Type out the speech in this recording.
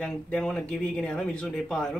දැන් ඔන්න ගෙවිගෙන යන මිනිසුන්ට එපා වෙනවා.